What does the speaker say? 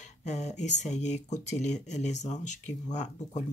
Essayez, écoutez les anges qui voient beaucoup.